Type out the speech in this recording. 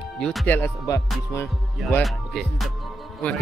You tell us about this one. What? Yeah, Yeah. Okay. This is the